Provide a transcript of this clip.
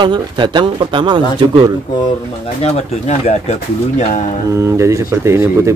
Datang pertama langsung dicukur. Cukur, makanya wedhusnya nggak ada bulunya. Jadi seperti ini, putih.